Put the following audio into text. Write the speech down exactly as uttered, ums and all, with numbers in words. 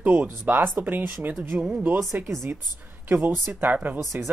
Todos, basta o preenchimento de um dos requisitos que eu vou citar para vocês.